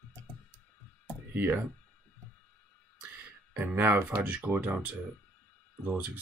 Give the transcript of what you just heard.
here. And now if I just go down to those